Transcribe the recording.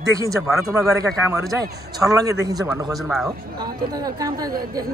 देखिन्छ भरतपुरमा गरेका कामहरू चाहिँ छर्लङ्गै देखिन्छ भन्नु खोज्नु भएको हो। त्यो त काम त।